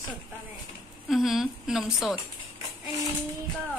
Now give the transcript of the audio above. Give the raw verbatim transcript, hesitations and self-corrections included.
สดป่ะแม่ อือหือนมสด อันนี้ก็